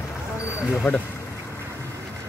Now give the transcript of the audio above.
ఇదిగో పట్టు.